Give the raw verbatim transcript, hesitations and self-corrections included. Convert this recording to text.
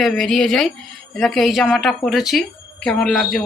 বেরিয়ে যাই। এটাকে এই জামাটা পরেছি, কেমন লাগছে?